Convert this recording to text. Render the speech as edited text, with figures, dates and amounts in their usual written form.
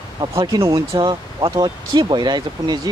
फर्किनुहुन्छ अथवा के भइरहेछ पुण्यजी?